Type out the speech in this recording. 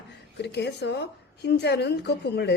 그렇게 해서 흰자는 거품을.